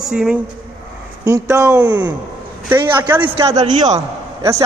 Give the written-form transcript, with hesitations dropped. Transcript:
Cima, hein? Então, tem aquela escada ali, ó. Essa é